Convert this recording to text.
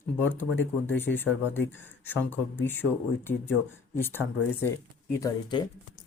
বর্তমানে কোন দেশে সর্বাধিক সংখ্যক বিশ্ব ঐতিহ্য স্থান রয়েছে? ইতালিতে।